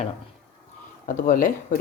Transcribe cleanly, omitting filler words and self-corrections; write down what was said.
അതുപോലെ ഒരു